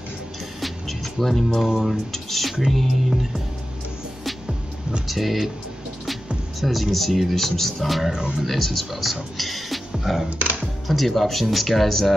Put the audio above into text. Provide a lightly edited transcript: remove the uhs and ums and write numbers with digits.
Change blending mode to screen, rotate. So as you can see, there's some star overlays as well. So plenty of options, guys.